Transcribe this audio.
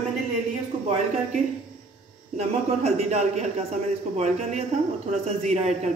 मैंने ले लिया, उसको बॉईल करके नमक और हल्दी डाल के हल्का सा मैंने इसको बॉईल कर लिया था और थोड़ा सा ज़ीरा ऐड कर।